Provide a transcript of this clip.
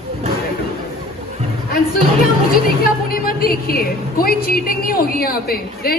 And सलोनी, आप मुझे देखिए, आप उन्हें मत देखिए, कोई चीटिंग नहीं होगी यहाँ पे।